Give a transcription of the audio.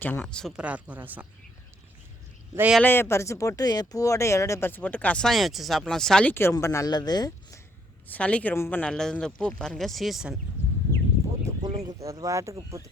வைக்கலாம், சூப்பராக இருக்கும் ரசம். இந்த இலையை பறித்து போட்டு, பூவோட இலையோட பறித்து போட்டு கஷாயம் வச்சு சாப்பிட்லாம். சளிக்கு ரொம்ப நல்லது, சளிக்கு ரொம்ப நல்லது. இந்த பூ பாருங்கள், சீசன் பூத்து குலுங்குது, அது பாட்டுக்கு பூத்து.